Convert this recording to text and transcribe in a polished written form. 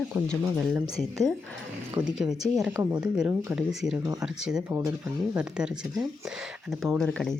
கொஞ்சமாக வெல்லம் சேர்த்து கொதிக்க வச்சு இறக்கும் போது வெறும் கடுகு சீரகம் அரைச்சதை பவுடர் பண்ணி வறுத்து அரைச்சதை அந்த பவுடர்.